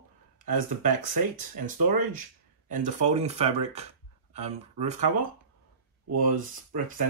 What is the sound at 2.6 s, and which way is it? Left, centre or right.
Speech, centre.